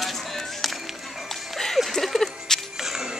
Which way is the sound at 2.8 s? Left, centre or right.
Centre.